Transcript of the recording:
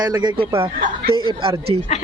Ilagay ko pa TFRG.